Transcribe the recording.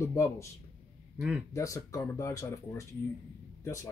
The bubbles. That's the carbon dioxide, of course. That's like.